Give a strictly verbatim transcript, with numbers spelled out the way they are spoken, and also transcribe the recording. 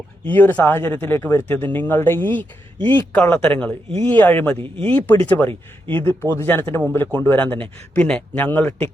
ഈ ഒരു സാഹചര്യത്തിലേക്ക് വരുത്തിയത് നിങ്ങളുടെ ഈ ഈ കള്ളത്തരങ്ങൾ, ഈ അഴിമതി, ഈ പിടിച്ചു പറി, ഇത് പൊതുജനത്തിന്റെ മുമ്പിൽ കൊണ്ടുവരാൻ തന്നെ. പിന്നെ ഞങ്ങൾ.